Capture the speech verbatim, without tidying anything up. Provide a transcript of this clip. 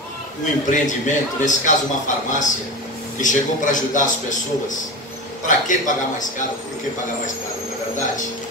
Um empreendimento, nesse caso uma farmácia, que chegou para ajudar as pessoas. Para que pagar mais caro? Por que pagar mais caro, não é verdade?